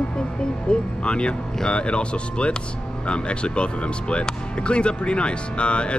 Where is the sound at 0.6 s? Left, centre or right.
Left.